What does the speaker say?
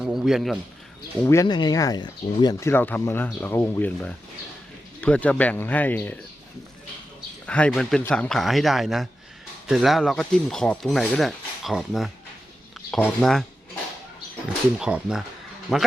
วงเวียนก่อน วงเวียนเนี่ยง่ายๆวงเวียนที่เราทำมานะเราก็วงเวียนไป เพื่อจะแบ่งให้มันเป็นสามขาให้ได้นะ เสร็จแล้วเราก็จิ้มขอบตรงไหนก็ได้ ขอบนะ ขอบนะ จิ้มขอบนะ มันก็